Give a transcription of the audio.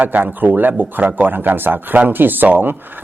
การครูและบุคลากรทางการศึกษาครั้งที่ 2